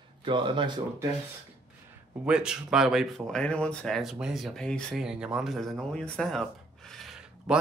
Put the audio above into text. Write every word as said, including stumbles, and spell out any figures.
Got a nice little desk, which, by the way, before anyone says, where's your P C and your monitors and all your setup?